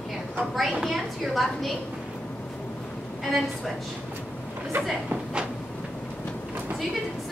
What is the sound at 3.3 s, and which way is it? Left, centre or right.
Speech, centre.